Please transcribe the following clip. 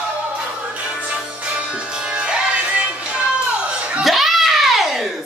Yes!